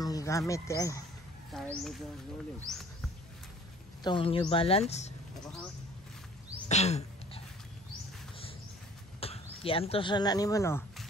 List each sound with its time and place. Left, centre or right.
0.0 s speech: centre
4.0 s a woman's voice: centre
6.7 s throat clearing: centre
9.2 s speech: centre